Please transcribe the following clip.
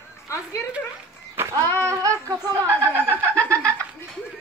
Az geri durun. Aa, kafam ağrıdı.